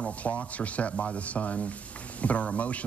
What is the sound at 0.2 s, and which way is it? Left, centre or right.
Speech, left.